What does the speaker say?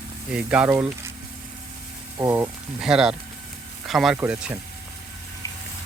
এই গারল ও ভেড়ার খামার করেছেন।